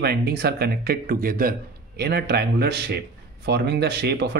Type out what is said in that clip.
Windings are connected together in a triangular shape, forming the shape of a